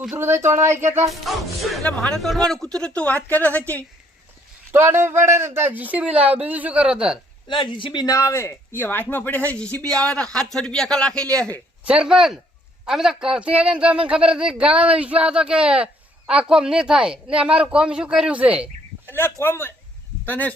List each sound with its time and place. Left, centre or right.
0.2 s speech: right
1.1 s music: centre
2.0 s a woman's voice: centre; by 3.8 s left
4.7 s speech: right
5.7 s speech: right
6.8 s speech: centre
8.0 s speech: left
8.7 s speech: left; by 11.5 s centre
11.9 s speech: centre
19.0 s speech: left